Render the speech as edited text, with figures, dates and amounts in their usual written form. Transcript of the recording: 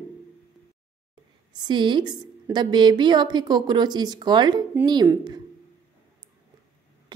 6. The baby of a cockroach is called nymph.